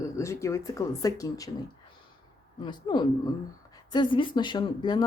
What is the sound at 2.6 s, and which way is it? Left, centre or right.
Speech, centre.